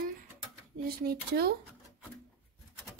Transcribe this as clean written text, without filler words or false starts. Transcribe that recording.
You just need to.